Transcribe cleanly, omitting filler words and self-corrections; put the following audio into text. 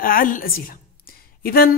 على الأسئلة. إذا.